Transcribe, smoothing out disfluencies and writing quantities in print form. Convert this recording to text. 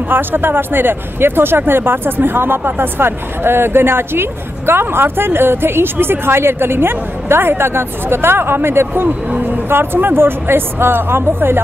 Աշխատավարձները եւ թոշակները բարձրացնում են համապատասխան գնաճին, կամ արդեն թե ինչպիսի քայլեր կլինեն, դա հետագան ցույց կտա։ Ամեն դեպքում կարծում եմ, որ այս ամբոխը էլ։